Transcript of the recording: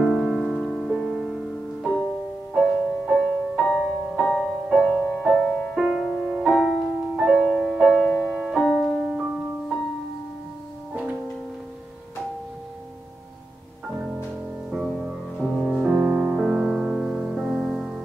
(no speech)